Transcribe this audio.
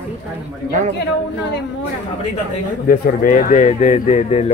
Yo quiero uno de mora. De sorbet, de.